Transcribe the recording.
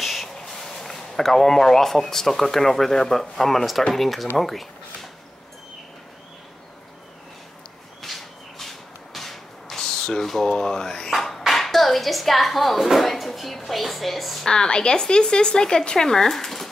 I got one more waffle still cooking over there, but I'm gonna start eating because I'm hungry. Sugoi. So we just got home, we went to a few places. I guess this is like a trimmer.